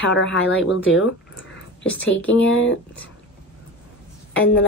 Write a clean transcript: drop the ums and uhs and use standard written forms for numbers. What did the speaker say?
Powder highlight will do. Just taking it, and then